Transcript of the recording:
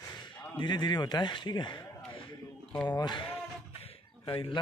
धीरे धीरे होता है, ठीक है। और।